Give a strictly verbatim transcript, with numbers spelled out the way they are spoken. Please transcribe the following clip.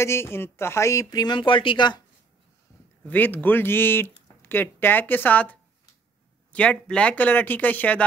जी, इंतहाई premium quality का with गुलजी के टैग के साथ, jet black colour है, ठीक है। शायद।